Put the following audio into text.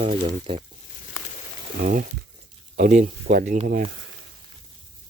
อย่ามันแตก เอาดินกวาดดินเข้ามา